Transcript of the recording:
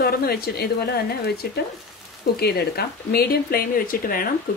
തുറന്ന് വെച്ച് ഇതുപോലെ തന്നെ വെച്ചിട്ട് കുക്ക് ചെയ്തെടുക്കാം. മീഡിയം ഫ്ലെയിമിൽ വെച്ചിട്ട് വേണം കുക്ക്.